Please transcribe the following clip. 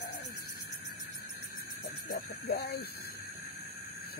Guys. Harus dapat guys.